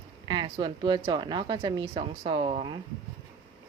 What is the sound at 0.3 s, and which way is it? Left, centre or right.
Speech, centre.